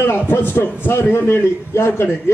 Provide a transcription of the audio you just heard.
First sir ಏನ್ ಹೇಳಿ, ಯಾವ ಕಡೆ?